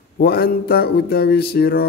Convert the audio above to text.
Wa anta utawi sira.